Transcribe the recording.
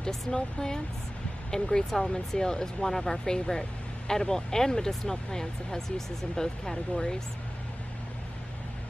Medicinal plants, and Great Solomon's Seal is one of our favorite edible and medicinal plants. It has uses in both categories.